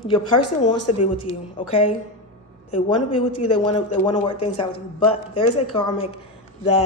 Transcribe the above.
Your person wants to be with you, okay? They want to be with you. They want to work things out with you. But there's a karmic that